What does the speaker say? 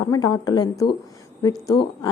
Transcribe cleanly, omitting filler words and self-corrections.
Dart length, width.